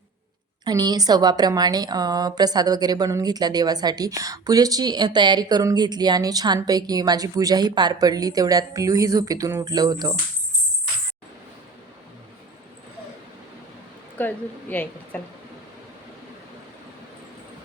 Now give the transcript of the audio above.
आणि सव्वाप्रमाणे प्रसाद वगैरे बनवून घेतला देवासाठी. पूजेची तयारी करून घेतली आणि छानपैकी माझी पूजाही पार पडली. तेवढ्यात पिल्लूही झोपेतून उठलं होतं. या इकडे चला.